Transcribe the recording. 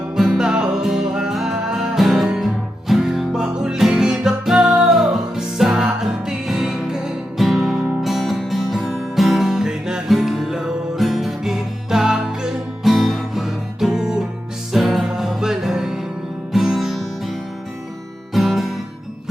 Matawhay. Mauli gid ako sa Antique, kay nahidlaw run gid takun magturog sa balay.